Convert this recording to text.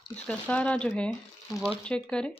इसका सारा जो है वर्क चेक करें।